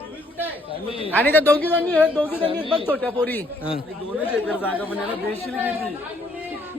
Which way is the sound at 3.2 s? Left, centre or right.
Centre.